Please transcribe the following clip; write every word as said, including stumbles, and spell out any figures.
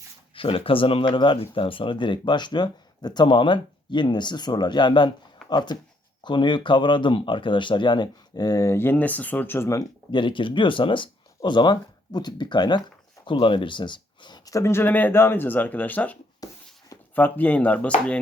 Şöyle kazanımları verdikten sonra direkt başlıyor ve tamamen yeni nesil sorular. Yani ben artık konuyu kavradım arkadaşlar. Yani e, yeni nesil soru çözmem gerekir diyorsanız o zaman bu tip bir kaynak kullanabilirsiniz. Kitap incelemeye devam edeceğiz arkadaşlar. Farklı yayınlar, basılı yayınlar.